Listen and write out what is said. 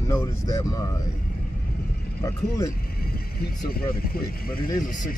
Notice that my coolant heats up rather quick, but it is a 6.